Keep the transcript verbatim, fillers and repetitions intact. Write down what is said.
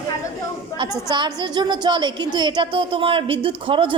আচ্ছা, চার্জের জন্য চলে, কিন্তু এটা তো তোমার বিদ্যুৎ খরচ।